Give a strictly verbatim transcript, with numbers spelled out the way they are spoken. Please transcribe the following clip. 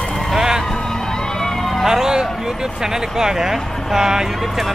Aro YouTube channel ikko age, ta YouTube channel.